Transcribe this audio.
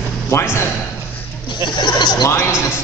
Why is that? Why is that?